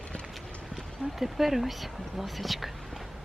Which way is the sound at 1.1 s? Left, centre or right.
Centre.